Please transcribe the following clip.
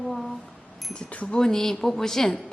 이제 두 분이 뽑으신.